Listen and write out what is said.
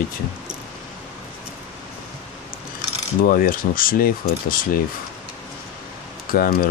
Два верхних шлейфа, это шлейф камеры.